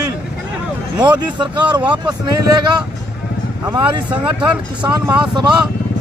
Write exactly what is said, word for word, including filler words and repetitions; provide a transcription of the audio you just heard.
मोदी सरकार वापस नहीं लेगा। हमारी संगठन किसान महासभा।